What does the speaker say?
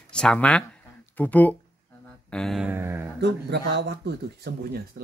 Sama bubuk. Itu berapa waktu itu sembuhnya?